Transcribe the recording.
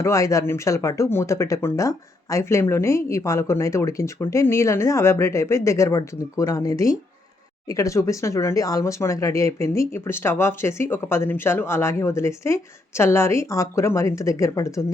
మరో 5-6 నిమిషాల పాటు మూత పెట్టకుండా హై ఫ్లేమ్లోనే ఈ పాలకూరను అయితే ఉడికించుకుంటే నీళ్ళు అనేది ఎవాపరేట్ అయిపోయి దగ్గర పడుతుంది కూర అనేది. ఇక్కడ చూపిస్తున్న చూడండి, ఆల్మోస్ట్ మనకు రెడీ అయిపోయింది. ఇప్పుడు స్టవ్ ఆఫ్ చేసి ఒక 10 నిమిషాలు అలాగే వదిలేస్తే చల్లారి ఆకుకూర మరింత దగ్గర పడుతుంది.